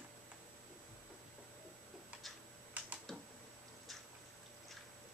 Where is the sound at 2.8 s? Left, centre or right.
Centre.